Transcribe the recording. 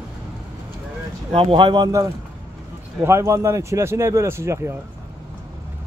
Lan bu hayvanların çilesi ne böyle sıcak ya?